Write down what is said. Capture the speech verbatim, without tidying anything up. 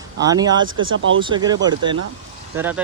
आणि आज कसा पाऊस वगैरे पडतोय ना, तर आता.